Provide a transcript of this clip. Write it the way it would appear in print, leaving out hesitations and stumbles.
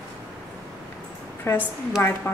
Press right button.